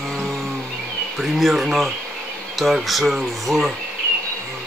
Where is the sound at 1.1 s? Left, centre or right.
Centre.